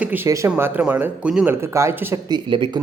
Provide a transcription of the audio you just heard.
ശേഷം മാത്രമാണ് കുഞ്ഞുങ്ങൾക്ക് കാഴ്ചശക്തി ലഭിക്കുന്നത്.